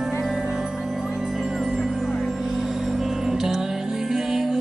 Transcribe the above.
Darling, I